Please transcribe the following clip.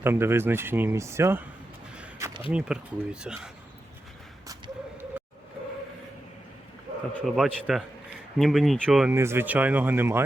Там, де визначені місця, там і паркуються. Так що, бачите, ніби нічого незвичайного немає.